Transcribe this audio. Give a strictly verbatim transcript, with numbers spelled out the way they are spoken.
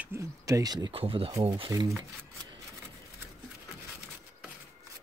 Basically cover the whole thing.